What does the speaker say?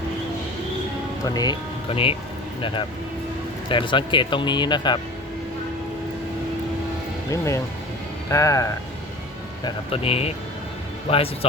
ตัวนี้ตัวนี้นะครับ แต่สังเกตตรงนี้นะครับ นิดนึง ถ้า นะครับตัวนี้ Y 12